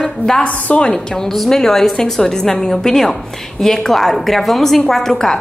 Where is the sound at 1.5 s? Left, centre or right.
Centre.